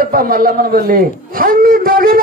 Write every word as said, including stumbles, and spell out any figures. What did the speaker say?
ಮಲ್ಲಮ್ಮನ ಬಲ್ಲಿ. ಹಣ್ಣು.